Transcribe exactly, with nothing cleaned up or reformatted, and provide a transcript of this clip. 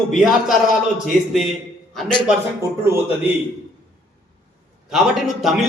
బీహార్ తరహాలో చేస్తే hundred percent కొట్టుడు పోతుంది. కాబట్టి నువ్వు తమిళ.